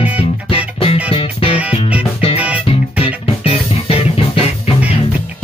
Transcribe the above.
(no speech)